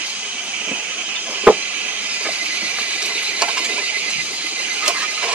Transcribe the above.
(no speech)